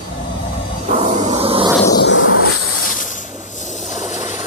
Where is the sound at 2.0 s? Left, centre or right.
Left.